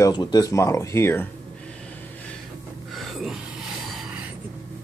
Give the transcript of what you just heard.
With this model here.